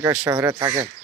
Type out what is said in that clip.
শহরে থাকে।